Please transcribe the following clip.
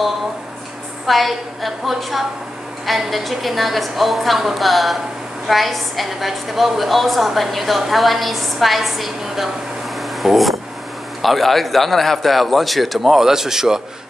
Fried pork chop and the chicken nuggets all come with rice and vegetable. We also have a noodle, Taiwanese spicy noodle. Oh, I'm gonna have to have lunch here tomorrow, that's for sure.